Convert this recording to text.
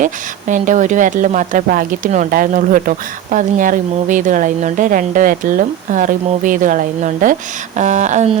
എന്റെ ഒരു വിരൽ മാത്രമേ ഭാഗ്യത്തിനുണ്ടായിരുന്നുള്ളൂ കേട്ടോ. അപ്പോൾ അത് ഞാൻ റിമൂവ് ചെയ്ത് കളയുന്നുണ്ട്. രണ്ട് വിരലും റിമൂവ് ചെയ്ത് കളയുന്നുണ്ട്. അതൊന്ന്.